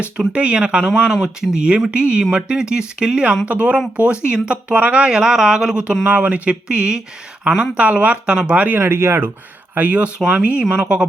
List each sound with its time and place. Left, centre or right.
0.3 s speech: right
3.4 s speech: right; by 5.8 s centre
6.1 s speech: right
8.8 s speech: right
9.7 s speech: right